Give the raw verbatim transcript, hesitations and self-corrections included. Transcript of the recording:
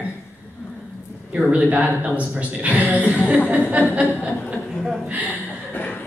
You were a really bad Elvis impersonator.